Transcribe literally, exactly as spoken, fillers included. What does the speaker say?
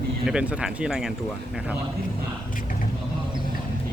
นี่เป็นสถานที่รายงานตัวนะครับ